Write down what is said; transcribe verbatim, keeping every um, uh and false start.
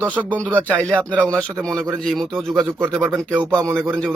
দর্শক বন্ধুরা, চাইলে আপনারা ওনার সাথে মনে করেন যে ইমোতেও যোগাযোগ করতে পারবেন, কেউ পা মনে করেন যে।